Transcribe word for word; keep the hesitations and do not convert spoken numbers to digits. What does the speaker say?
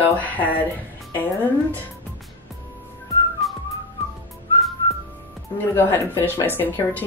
Go ahead and I'm gonna go ahead and finish my skincare routine.